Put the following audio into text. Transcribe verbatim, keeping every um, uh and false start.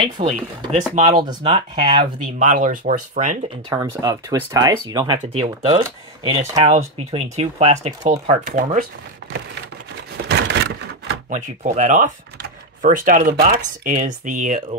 Thankfully, this model does not have the modeler's worst friend in terms of twist ties. You don't have to deal with those. It is housed between two plastic pull-apart formers. Once you pull that off, first out of the box is the